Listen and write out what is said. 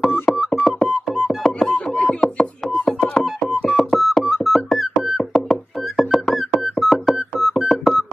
Здесь уже пойдет, здесь уже высота.